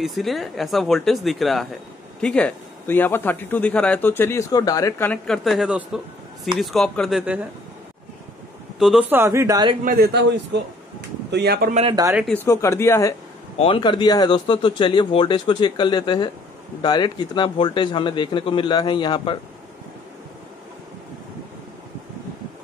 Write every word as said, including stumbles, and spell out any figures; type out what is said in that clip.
इसीलिए ऐसा वोल्टेज दिख रहा है। ठीक है, तो यहाँ पर थर्टी टू दिखा रहा है। तो चलिए इसको डायरेक्ट कनेक्ट करते हैं दोस्तों, सीरीज को ऑफ कर देते हैं। तो दोस्तों अभी डायरेक्ट मैं देता हूँ इसको। तो यहाँ पर मैंने डायरेक्ट इसको कर दिया है, ऑन कर दिया है दोस्तों। तो चलिए वोल्टेज को चेक कर लेते हैं, डायरेक्ट कितना वोल्टेज हमें देखने को मिल रहा है यहाँ पर।